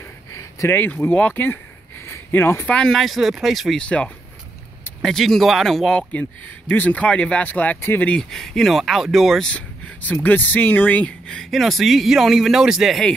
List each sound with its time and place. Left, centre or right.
0.7 s speech: left
2.6 s speech: centre
3.7 s speech: centre
5.0 s speech: centre
6.7 s speech: left
8.2 s speech: centre
9.5 s a sound: left
10.2 s speech: left
11.5 s speech: centre